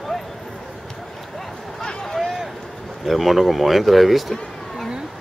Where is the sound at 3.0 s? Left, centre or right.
Centre.